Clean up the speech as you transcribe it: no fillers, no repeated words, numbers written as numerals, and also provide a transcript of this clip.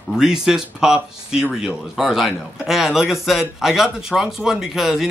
Reese's Puff cereal, as far as I know. And like I said, I got the Trunks one because, you